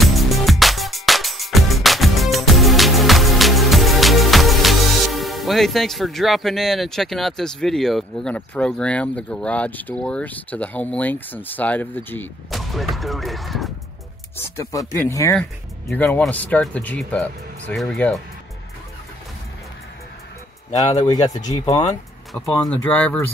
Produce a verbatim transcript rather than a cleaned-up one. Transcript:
Well, hey, thanks for dropping in and checking out this video. We're gonna program the garage doors to the HomeLinks inside of the Jeep. Let's do this. Step up in here. You're gonna wanna start the Jeep up. So here we go. Now that we got the Jeep on, up on the driver's